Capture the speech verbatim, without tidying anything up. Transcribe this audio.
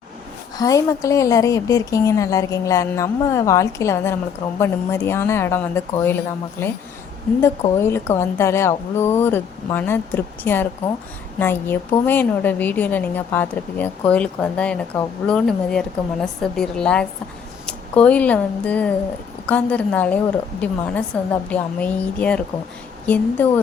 Hi மக்களே, எல்லோரும் எப்படி இருக்கீங்க? நல்லா இருக்கீங்களா? நம்ம வாழ்க்கையில் வந்து நம்மளுக்கு ரொம்ப நிம்மதியான இடம் வந்து கோயில் தான் மக்களே. இந்த கோயிலுக்கு வந்தாலே அவ்வளோ ஒரு மன திருப்தியாக இருக்கும். நான் எப்போவுமே என்னோடய வீடியோவில் நீங்கள் பார்த்துருப்பீங்க, கோயிலுக்கு வந்தால் எனக்கு அவ்வளோ நிம்மதியாக இருக்குது, மனசு அப்படி ரிலாக்ஸாக. கோயிலில் வந்து உட்காந்துருந்தாலே ஒரு அப்படி மனசு வந்து அப்படியே அமைதியாக இருக்கும். எந்த ஒரு